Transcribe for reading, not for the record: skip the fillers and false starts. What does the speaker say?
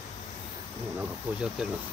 もうなんか工事やってるんです。